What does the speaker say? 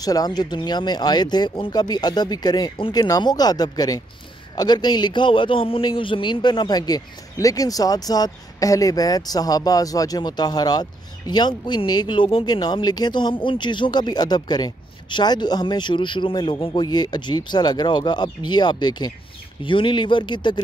सलाम जो दुनिया में आए थे उनका भी अदब ही करें, उनके नामों का अदब करें। अगर कहीं लिखा हुआ है तो हम उन्हें यूँ ज़मीन पर ना फेंकें, लेकिन साथ साथ अहले बैत, सहाबा, अज़वाज मुतहरात या कोई नेक लोगों के नाम लिखें तो हम उन चीज़ों का भी अदब करें। शायद हमें शुरू शुरू में लोगों को ये अजीब सा लग रहा होगा। अब ये आप देखें, यूनिलीवर की।